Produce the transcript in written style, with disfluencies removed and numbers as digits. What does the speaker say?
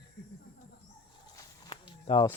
Tau.